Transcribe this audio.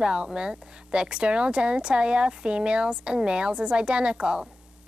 Development, the external genitalia of females and males is identical.